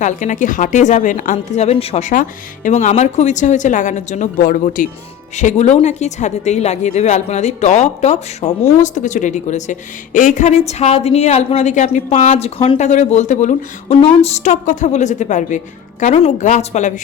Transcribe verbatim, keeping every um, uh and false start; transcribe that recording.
কালকে নাকি হাটে যাবেন, আনতে যাবেন শশা, এবং আমার খুব ইচ্ছা হয়েছে লাগানোর জন্য বরবটি, সেগুলোও নাকি ছাদেতেই লাগিয়ে দেবে আলপনাদি। টপ টপ সমস্ত কিছু রেডি করেছে। এইখানে ছাদ নিয়ে আলপনাদিকে আপনি পাঁচ ঘন্টা ধরে বলতে বলুন, ও নন স্টপ কথা বলে যেতে পারবে, কারণ ও গাছপালা।